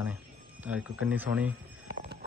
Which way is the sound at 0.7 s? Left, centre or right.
Centre.